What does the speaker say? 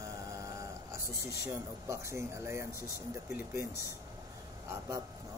Association of Boxing Alliances in the Philippines, ABAP, no?